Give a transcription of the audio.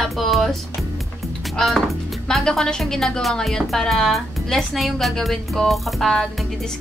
Tapos, maaga ko na siyang ginagawa ngayon para less na yung gagawin ko kapag nagdi-discuss.